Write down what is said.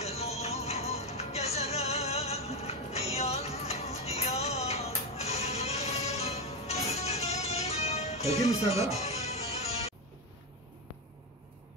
Çekil mi sen de?